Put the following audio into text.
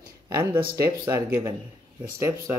And the steps are given. The steps are